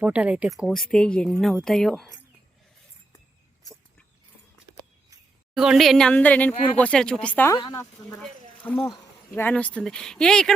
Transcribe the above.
సపోటాలు అయితే కోస్తే ఎన్ని అవుతాయో. ఇదిగోండి ఎన్ని అందరు ఎన్ని పూలు కోసారో చూపిస్తా. అమ్మో వ్యాన్ వస్తుంది. ఏ ఇక్కడ.